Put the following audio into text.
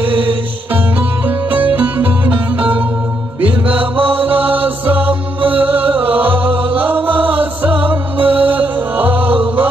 Bilmem ağlasam mı, ağlamasam mı?